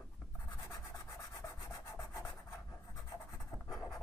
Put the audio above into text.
(no speech)